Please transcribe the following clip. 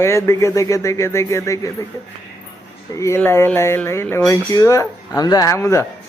એ દગે દગે દગે દગે દગે દગે, એલા એલા એલા એલા વંશુ, આમ જા, આમ જા.